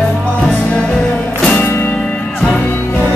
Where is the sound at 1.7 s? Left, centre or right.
Left.